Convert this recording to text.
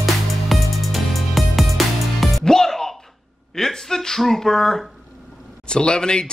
What up? It's the Trooper. It's 11:18.